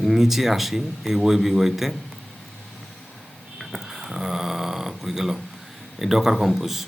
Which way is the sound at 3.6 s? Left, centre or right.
Centre.